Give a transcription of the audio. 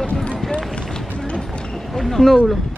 No.